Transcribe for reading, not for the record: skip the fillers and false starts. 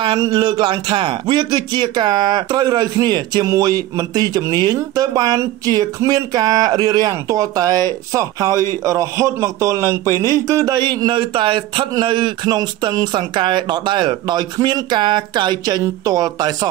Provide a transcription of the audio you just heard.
បានលើកឡើងថា វាគឺជាការត្រូវរ៉ូវគ្នាជាមួយមន្ទីរជំនាញ ទើបបានជាគ្មានការរារាំងទាល់តែសោះ ហើយរហូតមកទល់នឹងពេលនេះ គឺដីនៅតែស្ថិតនៅក្នុងស្ទឹងសង្កែដដែល ដោយគ្មានការកាយចេញទាល់តែសោះ។